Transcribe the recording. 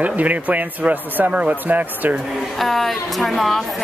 Do you have any plans for the rest of the summer? What's next? Or Time off.